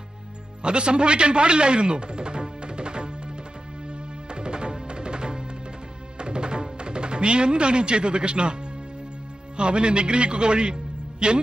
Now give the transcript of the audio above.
അത് സംഭവിക്കാൻ പാടില്ലായിരുന്നു. നീ എന്താണ് ഈ ചെയ്തത് കൃഷ്ണ? അവനെ നിഗ്രഹിക്കുക വഴി എന്റെ